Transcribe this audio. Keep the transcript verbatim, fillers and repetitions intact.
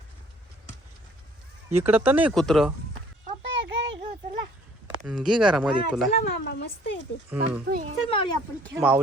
इकडं तर नाही कुत्र. पप्पा, या घरी घेऊ चला. हम्म, घे घरामध्ये तुला. चला मामा, मस्त येते. हम्म. चल माऊली, आपण खेळू. माऊली.